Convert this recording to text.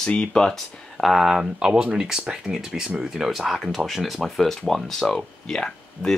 But I wasn't really expecting it to be smooth. You know, it's a Hackintosh and it's my first one, so yeah.